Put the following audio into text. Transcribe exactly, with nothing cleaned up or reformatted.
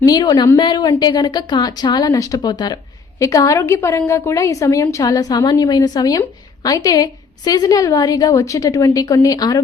మీరు నమ్మారు అంటే గనక చాలా నష్టపోతారు. ఇక ఆరోగ్యపరంగా కూడా ఈ సమయం చాలా సామాన్యమైన సమయం. అయితే సీజనల్ వారీగా వచ్చేటటువంటి కొన్ని ఆరోగ్య